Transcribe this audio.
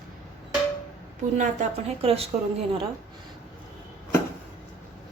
पूर्ण आता आपण हे क्रश करून घेणार आहोत.